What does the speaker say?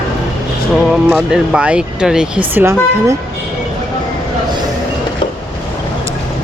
তো আমাদের বাইকটা রেখেছিলাম এখানে।